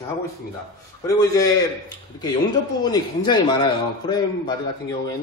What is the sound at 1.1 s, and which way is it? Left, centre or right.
Speech, centre.